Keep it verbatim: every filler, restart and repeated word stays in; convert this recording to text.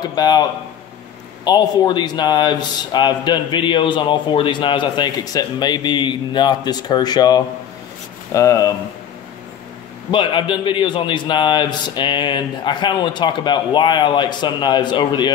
About all four of these knives. I've done videos on all four of these knives, I think, except maybe not this Kershaw. Um, but I've done videos on these knives, and I kind of want to talk about why I like some knives over the